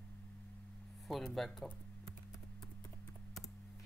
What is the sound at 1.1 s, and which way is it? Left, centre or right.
Speech, centre.